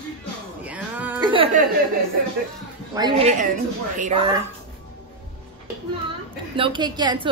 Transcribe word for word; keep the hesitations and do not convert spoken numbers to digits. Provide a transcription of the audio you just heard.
Yeah. Why you hating? Hater. No cake yet until.